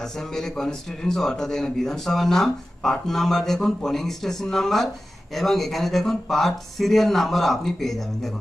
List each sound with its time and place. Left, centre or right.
0.0 s a man's voice: centre